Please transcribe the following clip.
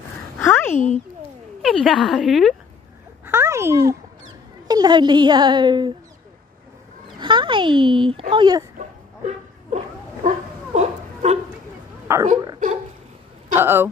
Hi. Hello. Hi. Hello, Leo. Hi. Oh, yes. Uh-oh.